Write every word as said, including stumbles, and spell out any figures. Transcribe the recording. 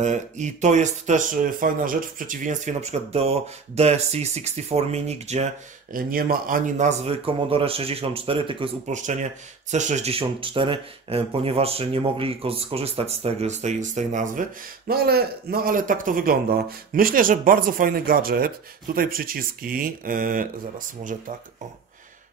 I to jest też fajna rzecz w przeciwieństwie na przykład do D C sześćdziesiąt cztery Mini, gdzie nie ma ani nazwy Commodore sześćdziesiąt cztery, tylko jest uproszczenie C sześćdziesiąt cztery, ponieważ nie mogli skorzystać z tego, z tej, z tej nazwy. No ale, no ale tak to wygląda. Myślę, że bardzo fajny gadżet. Tutaj przyciski. Zaraz może tak, o.